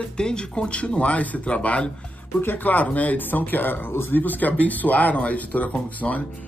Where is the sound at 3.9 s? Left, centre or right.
Left.